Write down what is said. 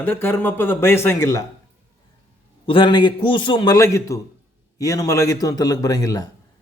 ಅಂದರೆ ಕರ್ಮಪದ ಬಯಸಂಗಿಲ್ಲ. ಉದಾಹರಣೆಗೆ ಕೂಸು ಮಲಗಿತು, ಏನು ಮಲಗಿತು ಅಂತಲ್ಲಕ್ಕೆ ಬರಂಗಿಲ್ಲ.